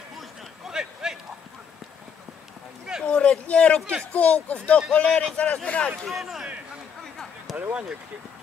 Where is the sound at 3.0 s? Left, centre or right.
Centre.